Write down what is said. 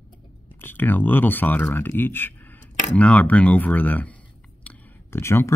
Just getting a little solder onto each. And now I bring over the jumper.